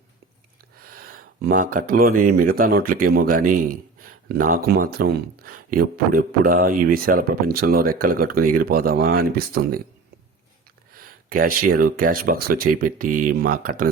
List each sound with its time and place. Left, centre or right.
0.8 s speech: right
11.0 s speech: right